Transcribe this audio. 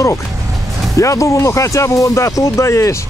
Друг, я думал, ну хотя бы вон до тут доедешь.